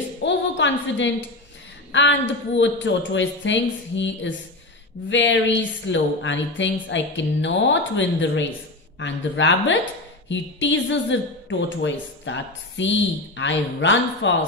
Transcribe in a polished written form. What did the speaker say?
Overconfident, and the poor tortoise thinks he is very slow and he thinks I cannot win the race. And the rabbit, he teases the tortoise that, see, I run fast.